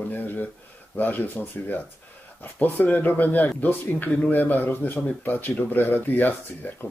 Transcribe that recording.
Nie, že vážil som si viac. A v poslednej dobe nejak dosť inklinujem a hrozne sa mi páči dobre hrať tí jazdci. Ako.